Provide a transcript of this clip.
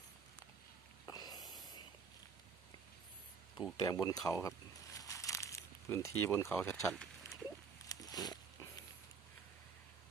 ปลูกแตงบนเขาครับ พื้นที่บนเขาชัดๆ